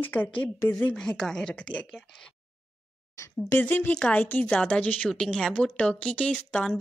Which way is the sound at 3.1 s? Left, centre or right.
Left.